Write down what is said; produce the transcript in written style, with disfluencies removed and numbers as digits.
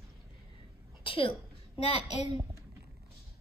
2. That is.